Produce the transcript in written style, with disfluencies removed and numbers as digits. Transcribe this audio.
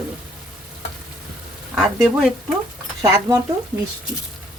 আর দেবো একটু স্বাদ মতো মিষ্টি।